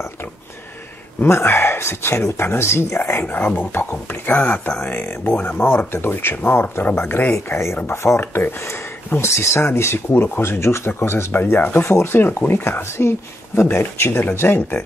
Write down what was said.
Altro. Ma se c'è l'eutanasia è una roba un po' complicata, è buona morte, dolce morte, roba greca, è roba forte, non si sa di sicuro cosa è giusto e cosa è sbagliato. Forse in alcuni casi va bene uccidere la gente.